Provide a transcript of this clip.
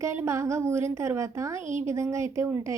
బాగా ఊరిన తర్వాత ఈ విధంగా అయితే ఉంటాయి.